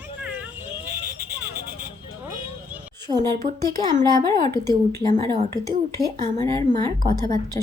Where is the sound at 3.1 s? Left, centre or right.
Right.